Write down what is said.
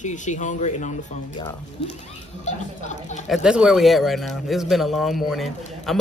She hungry and on the phone, y'all. That's where we at right now. It's been a long morning. I'm